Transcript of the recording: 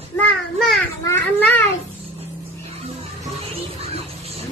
Mama, mama.